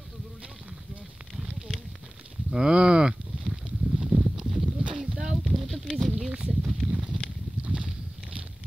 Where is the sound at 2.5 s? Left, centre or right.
Right.